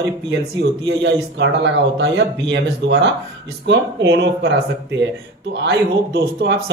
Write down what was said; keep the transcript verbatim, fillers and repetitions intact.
P L C होती है या स्काडा लगा होता है या B M S द्वारा इसको हम ऑन ऑफ करा सकते हैं। तो I hope दोस्तों आप।